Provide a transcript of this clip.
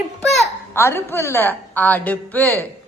அருப்பு இல்ல, அடுப்பு.